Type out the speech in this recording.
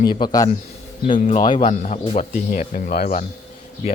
มีประกัน 100 วันนะครับ อุบัติเหตุ 100 วัน เบียด